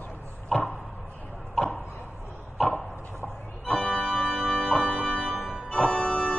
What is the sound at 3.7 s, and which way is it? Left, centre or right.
Organ, left.